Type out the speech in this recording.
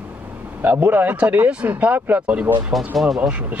Ja, Bruder, hinter dir ist ein Parkplatz. Oh, die Frauens brauchen aber auch schon richtig.